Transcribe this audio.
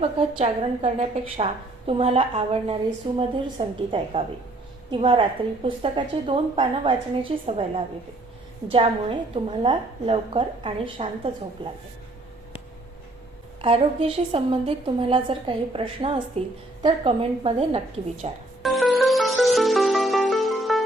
वखत जागरण करण्यापेक्षा तुम्हाला आवडणारे सुमधुर संगीत ऐकावे किंवा रात्री पुस्तकाचे दोन पानं वाचण्याची सवय लावावी, ज्यामुळे तुम्हाला लवकर आणि शांत झोप लागेल. आरोग्याशी संबंधित तुम्हाला जर काही प्रश्न असतील तर कमेंटमध्ये नक्की विचारा.